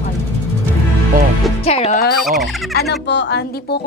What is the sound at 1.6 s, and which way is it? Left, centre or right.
Speech, left.